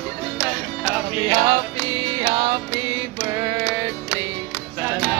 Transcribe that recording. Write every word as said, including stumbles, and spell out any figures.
Happy, happy, happy birthday. Sana.